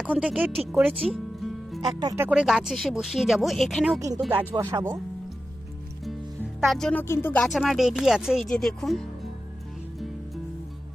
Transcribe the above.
এখন থেকে ঠিক করেছি একটা একটা করে গাছ এসে বসিয়ে যাব। এখানেও কিন্তু গাছ বসাবো, তার জন্য কিন্তু গাছ আমার রেডি আছে। এই যে দেখুন।